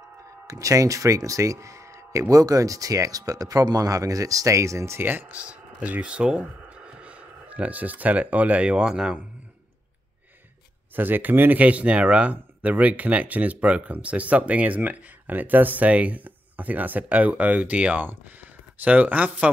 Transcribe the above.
You can change frequency. It will go into TX, but the problem I'm having is it stays in TX, as you saw. Let's just tell it, oh, there you are now. It says here, communication error, the rig connection is broken. So something is, and it does say, I think that said OODR. So have fun.